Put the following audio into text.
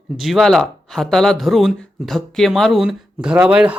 जीवाला हाताला धरून धक्के मारून घराबाहेर.